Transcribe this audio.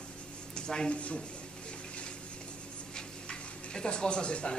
Zain Supe. Estas cosas están